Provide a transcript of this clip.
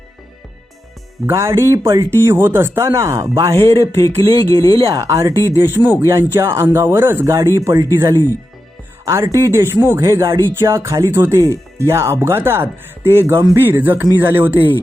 गाडी पलटी होत असताना बाहेर फेकले गेलेल्या RT Deshmukh यांच्या अंगावरच गाडी पलटी झाली. RT Deshmukh हे गाडीच्या खालीच होते. या अपघातात ते गंभीर जखमी झाले होते.